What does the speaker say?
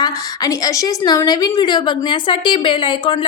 आणि असेच नवनवीन व्हिडिओ बघण्यासाठी बेल आयकॉनला.